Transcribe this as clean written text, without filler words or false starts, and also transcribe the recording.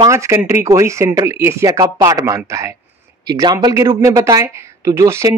5 country को ही central Asia का part मानता है। एग्जाम्पल के रूप में बताएं तो जो